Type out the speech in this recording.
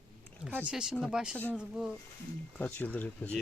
Kaç yaşında başladınız bu? Kaç yıldır yapıyorsunuz?